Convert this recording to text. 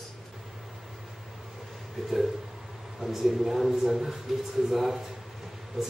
Bitte, haben Sie im Lärm dieser Nacht nichts gesagt, was